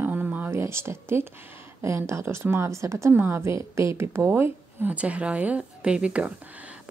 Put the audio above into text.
Onu maviyə işlətdik. Yəni daha doğrusu mavi səbətə mavi baby boy, çəhrayı baby girl.